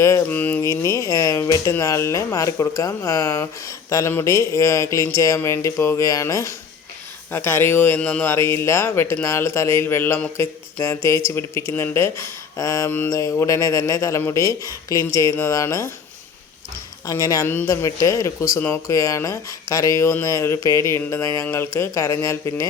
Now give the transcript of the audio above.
ഇനി വെട്ടുന്ന ആളിന് മാറിക്കൊടുക്കാം. തലമുടി ക്ലീൻ ചെയ്യാൻ വേണ്ടി പോവുകയാണ്. കരയോ എന്നൊന്നും അറിയില്ല. വെട്ടുന്ന ആൾ തലയിൽ വെള്ളമൊക്കെ തേച്ച് പിടിപ്പിക്കുന്നുണ്ട്. ഉടനെ തന്നെ തലമുടി ക്ലീൻ ചെയ്യുന്നതാണ്. അങ്ങനെ അന്തം വിട്ട് രുക്കൂസ് നോക്കുകയാണ്. കരയുമോയെന്ന് ഒരു പേടിയുണ്ട് ഞങ്ങൾക്ക്. കരഞ്ഞാൽ പിന്നെ.